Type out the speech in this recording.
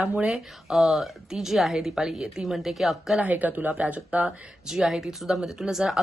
त्यामुळे ती जी आहे दीपाली, ती म्हणते की अक्कल आहे का तुला? प्राजक्ता जी आहे ती सुद्धा म्हणते तुला जरा.